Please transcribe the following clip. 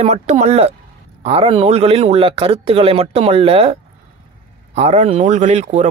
மட்டுமல்ல, அறநூல்களில் உள்ள கருத்துக்களை மட்டுமல்ல, அறநூல்களில் கூற.